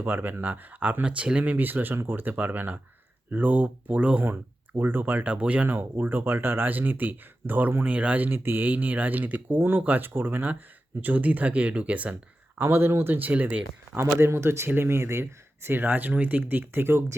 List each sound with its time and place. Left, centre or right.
0.0 s speech: right
4.2 s speech: right
5.6 s speech: right
7.9 s speech: right
12.6 s speech: right
13.1 s speech: right
14.0 s speech: right